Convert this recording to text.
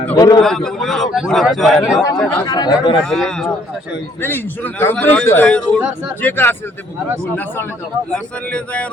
नाही, इन्शुरन्स जे काय असेल ते बघू. लसणले.